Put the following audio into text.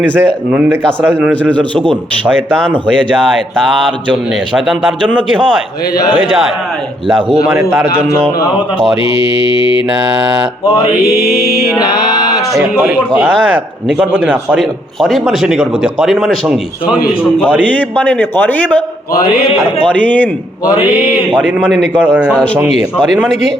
নিচে নুনের কাসরা হয়েছে, নুনের নিচে সুকুন। শয়তান হয়ে যায় তার জন্যে, শয়তান তার জন্য কি হয়? হয়ে যায়। লাহু মানে তার জন্য, করিনা। হ্যাঁ, নিকটবর্তী না, করিব মানে সে নিকটবর্তী, করিন মানে সঙ্গী, করিব মানে করিব আর করিন, করিন মানে সঙ্গী, করিন মানে কি?